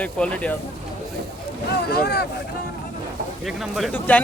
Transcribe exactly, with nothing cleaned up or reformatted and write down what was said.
Quality. एक number. YouTube channel.